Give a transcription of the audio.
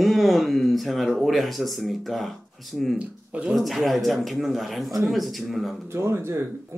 공무원 생활을 오래 하셨으니까 훨씬 더 잘 알지 않겠는가라는 측면에서 질문을 한 거예요. 저는 이제.